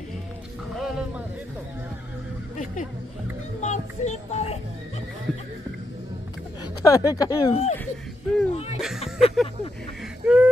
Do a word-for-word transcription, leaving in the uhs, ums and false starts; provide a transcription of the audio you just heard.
Mancito. Cállense.